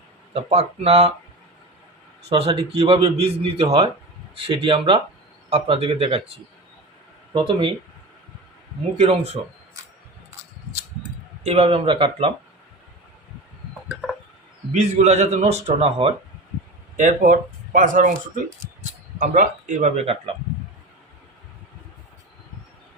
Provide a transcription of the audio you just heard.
তা পাকনা শশাটি কীভাবে বীজ নিতে হয় সেটি আমরা আপনাদেরকে দেখাচ্ছি। প্রথমেই মুখের অংশ এভাবে আমরা কাটলাম, বীজগুলো যাতে নষ্ট না হয়। এরপর পাশার অংশটি আমরা এভাবে কাটলাম।